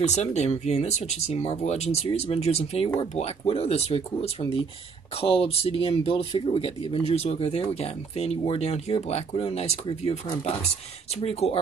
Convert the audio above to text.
7 day I'm reviewing this, which is the Marvel Legends series, Avengers Infinity War, Black Widow. This is very cool. It's from the Cull Obsidian Build-A-Figure. We got the Avengers logo there. We got Infinity War down here. Black Widow, nice clear view of her in box. Some pretty cool art.